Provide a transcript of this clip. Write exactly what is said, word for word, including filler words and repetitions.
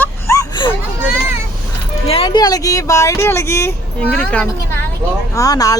ஏன்டி அழகி, பாய்டி அழகி, எங்கடி காணும்? ஆ, நாளைக்கு.